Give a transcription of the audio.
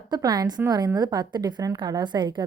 10 plants എന്ന് പറയുന്നത് 10 different colours ആയിരിക്കും.